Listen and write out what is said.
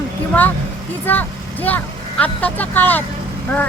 किंवा तिचं जे आत्ताच्या काळात.